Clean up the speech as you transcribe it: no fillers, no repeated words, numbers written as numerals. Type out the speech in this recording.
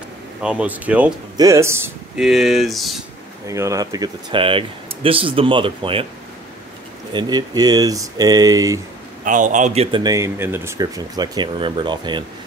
Almost killed. This is, hang on, I have to get the tag. This is the mother plant, and it is a, I'll get the name in the description because I can't remember it offhand.